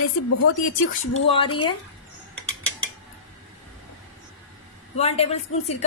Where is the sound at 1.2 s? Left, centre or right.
Centre.